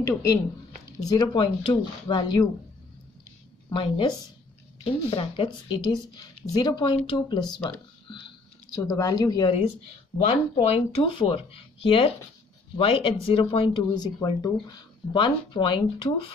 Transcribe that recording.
To in 0.2 value minus, in brackets it is 0.2 plus 1. So the value here is 1.24. Here y at 0.2 is equal to 1.24.